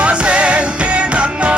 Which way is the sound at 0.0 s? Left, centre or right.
Right.